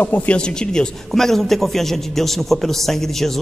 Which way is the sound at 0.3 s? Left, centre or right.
Left.